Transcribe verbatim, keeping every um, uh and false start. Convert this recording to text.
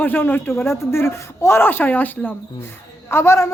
পয়সাও নষ্ট করে এত দূর ওর আশায় আসলাম, আবার আমি।